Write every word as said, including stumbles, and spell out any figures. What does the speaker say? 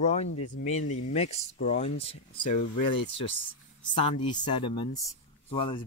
Ground is mainly mixed ground, so really it's just sandy sediments as well as